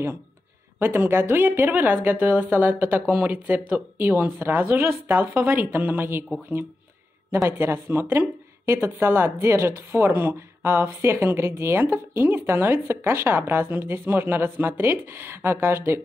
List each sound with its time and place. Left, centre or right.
0.7 s a woman's voice: right
7.4 s a woman's voice: right